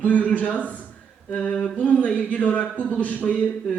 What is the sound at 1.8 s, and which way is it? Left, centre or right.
A man's voice, left.